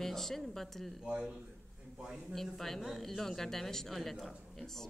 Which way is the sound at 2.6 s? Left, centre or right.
Centre.